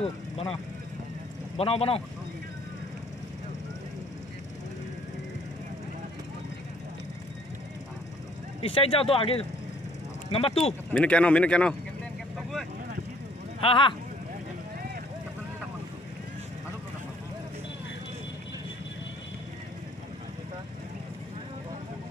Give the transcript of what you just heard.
बनाओ, बनाओ, बनाओ। इस साइड जाओ तो आगे। Number 2. Mini keno, mini keno. हाँ, हाँ।